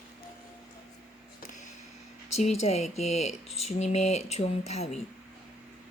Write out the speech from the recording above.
지휘자에게 주님의 종 다윗.